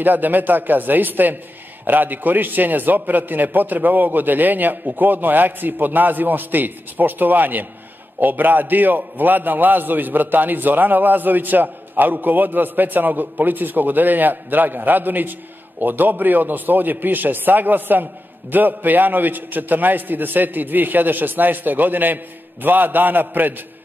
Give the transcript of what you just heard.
Hiljade metaka za iste radi korišćenja za operativne potrebe ovog odeljenja u kodnoj akciji pod nazivom Štit. S poštovanjem, obradio Vladan Lazović, Bratanić Zorana Lazovića, a rukovodilac specijalnog policijskog odeljenja Dragan Radonić, odobrio, odnosno ovdje piše saglasan, D. Pejanović, 14.10.2016. godine, 2 dana pred